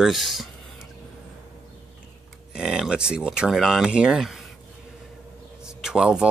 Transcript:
And let's see, we'll turn it on here. It's 12